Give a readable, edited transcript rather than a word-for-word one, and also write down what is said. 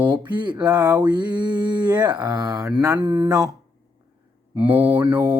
ภิราวี นั้นเนาะ โมโน